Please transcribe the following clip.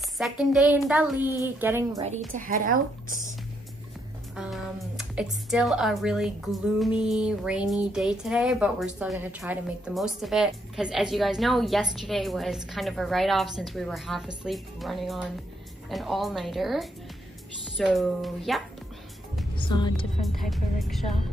Second day in Delhi, getting ready to head out. It's still a really gloomy, rainy day today, but we're still gonna try to make the most of it. Because as you guys know, yesterday was kind of a write-off since we were half asleep running on an all-nighter. So, yep. Saw a different type of rickshaw.